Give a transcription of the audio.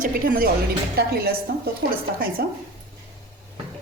पिठामध्ये ऑलरेडी मीठ टाकलेलं असतं, तर थोडंच टाकायचं.